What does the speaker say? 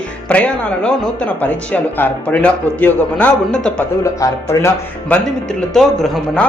ప్రయాణాలలో నూతన పరిచయాలు ఏర్పడిన, ఉద్యోగమున ఉన్నత పదవులు ఏర్పడిన, బంధుమిత్రులతో గృహమున